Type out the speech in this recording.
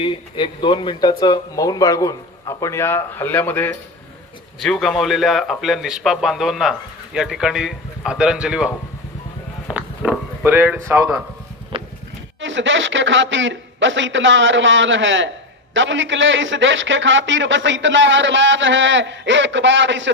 एक 2 मिनिटाचं मौन बाळगून आपण या हल्ल्यामध्ये जीव गमावलेल्या आपल्या निष्पाप बांधवांना या ठिकाणी आदरांजली वाहू. परेड सावधान. इस देश के खातिर बस इतना अरमान है, दम निकले इस देश के खातिर बस इतना अरमान है, एक बार इस.